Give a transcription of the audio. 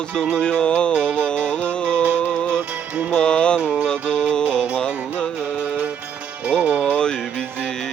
Uzun yol olur, dumanlı dumanlı, oy bizi.